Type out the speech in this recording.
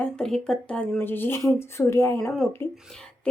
तर हे कत्ता म्हणजे जी सुरी आहे ना मोठी, ते.